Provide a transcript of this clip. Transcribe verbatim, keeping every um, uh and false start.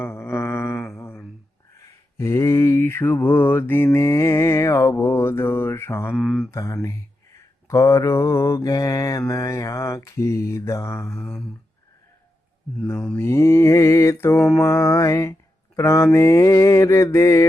এই শুভ দিনে অবোধ সন্তানে কর জ্ঞান আখি দান। নমিয়ে তোমায় প্রাণের দেব।